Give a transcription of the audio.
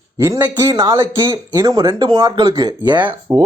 இன்னைக்கு நாளைக்கு இன்னும் 2-3 நாட்களுக்கு ஏன்?